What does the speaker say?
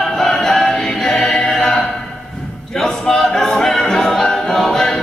Dios.